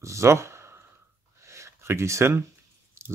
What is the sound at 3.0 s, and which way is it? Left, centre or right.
Biting, right.